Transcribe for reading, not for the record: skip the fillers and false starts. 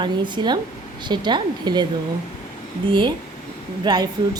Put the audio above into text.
বানিয়েছিলাম সেটা ঢেলে দেবো, দিয়ে ড্রাই ফ্রুটস।